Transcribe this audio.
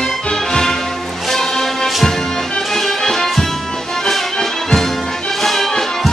(no speech)